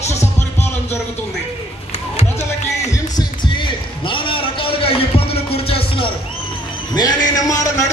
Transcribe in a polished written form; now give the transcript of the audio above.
రాక్షస పరిపాలన జరుగుతుంది. ప్రజలకి హింసించి నానా రకాలుగా ఇబ్బందులు గురి చేస్తున్నారు. నేను ఈ నిమ్మాడ.